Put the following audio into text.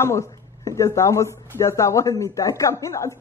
Ya estábamos en mitad de camino.